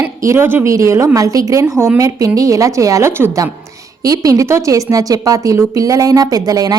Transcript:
ఈరోజు వీడియోలో multigrain home made పిండి ఎలా చేయాలో చూద్దాం. ఈ పిండితో చేసిన చపాతీలు పిల్లలైనా పెద్దలైనా